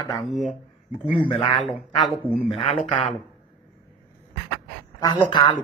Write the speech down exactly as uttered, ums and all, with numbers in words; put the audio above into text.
Anwụọ nke unu mere alụ alụ ka unu mere alụ ka alụ alụ ka alụ.